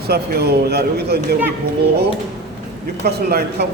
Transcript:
사피오. 자, 여기서 이제 우리 보고 뉴카슬 라인 타고.